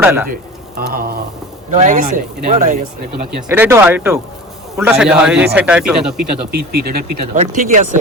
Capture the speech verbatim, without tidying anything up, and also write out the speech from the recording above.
উড়াইলা। হ্যাঁ হ্যাঁ। হয়ে গেছে, পুরোটা হয়ে গেছে। একটু বাকি আছে। এটা একটু হয়, একটু উল্টা সাইড হয়, এই সাইডটা একটু। পিটা দাও, পিটা দাও, পিট পিট, এটা পিটা দাও। ঠিকই আছে।